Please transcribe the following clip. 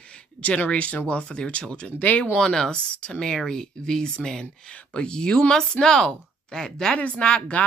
generational wealth for their children. They want us to marry these men. But you must know that that is not God.